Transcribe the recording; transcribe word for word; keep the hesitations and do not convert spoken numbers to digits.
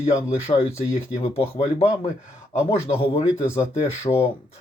Лишаються їхніми похвальбами, а можна говорити за те, що.